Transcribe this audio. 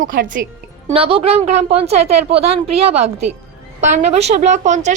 মুখার্জি, নবগ্রাম গ্রাম পঞ্চায়েতের প্রধান প্রিয়া বাগদি, পাণ্ডবেশ্বর ব্লক পঞ্চায়েত।